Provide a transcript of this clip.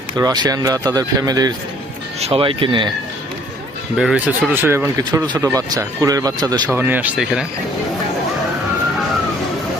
তো রাশিয়ানরা তাদের ফ্যামিলির সবাইকে নিয়ে বের হয়েছে, ছোট ছোট এমনকি ছোট ছোট বাচ্চা, কুলের বাচ্চাদের সহ নিয়ে আসছে এখানে।